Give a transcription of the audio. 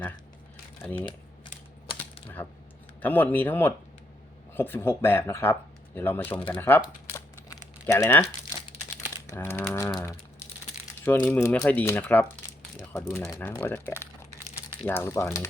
นะ อันนี้ นะครับ ทั้งหมดมีทั้งหมด 66 แบบนะครับ เดี๋ยวเรามาชมกันนะครับ แกะเลยนะ ช่วงนี้มือไม่ค่อยดีนะครับ เดี๋ยวขอดูหน่อยนะว่าจะแกะ ยากหรือเปล่านี้